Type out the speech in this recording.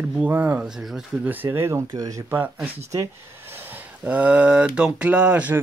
Le bourrin, je risque de le serrer, donc j'ai pas insisté. Donc là, je